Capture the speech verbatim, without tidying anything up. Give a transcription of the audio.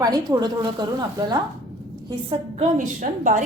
पाणी थोडं थोडं करून आपल्याला हे सगळं मिश्रण बारीक.